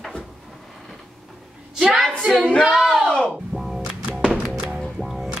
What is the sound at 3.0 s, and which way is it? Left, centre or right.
Music, left.